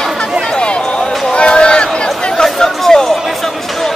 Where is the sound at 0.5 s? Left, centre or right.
Left.